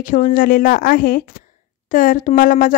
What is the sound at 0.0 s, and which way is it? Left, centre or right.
Speech, left.